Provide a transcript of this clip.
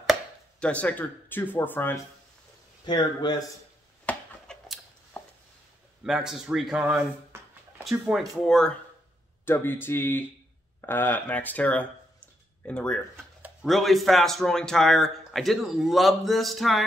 Dissector 2.4 front paired with Maxxis Recon 2.4 WT MaxxTerra in the rear. Really fast rolling tire. I didn't love this tire.